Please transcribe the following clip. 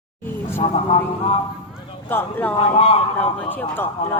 ที่ชลบุรี เกาะลอย เรามาเที่ยวเกาะลอย